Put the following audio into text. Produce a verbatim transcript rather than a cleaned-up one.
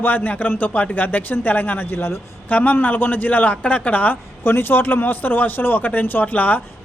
నగరంతో పాటుగా దక్షిణ తెలంగాణ జిల్లాలు, ఖమ్మం, నల్గొండ జిల్లాలో అక్కడక్కడ కొన్ని చోట్ల మోస్తరు వర్షాలు, ఒకటి రెండు చోట్ల.